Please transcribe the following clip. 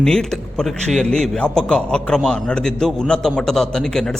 Neat ಪರೀಕ್ಷೆಯಲ್ಲಿ ವ್ಯಾಪಕ ಅಕ್ರಮ ನಡೆದಿದ್ದು, ಉನ್ನತ ಮಟ್ಟದ ತನಿಖೆ.